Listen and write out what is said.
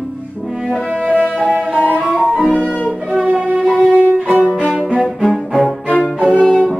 (no speech)